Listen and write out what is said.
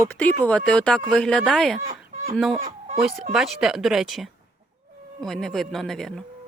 Обтріпувати отак виглядає. Ну, ось, бачите, до речі, ой, не видно, навірно.